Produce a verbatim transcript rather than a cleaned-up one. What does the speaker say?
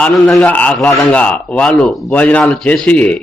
ఆనందంగా, ఆహ్లాదంగా వాళ్ళు భోజనాలు చేసి.